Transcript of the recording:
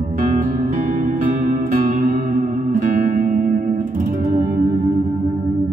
(no speech)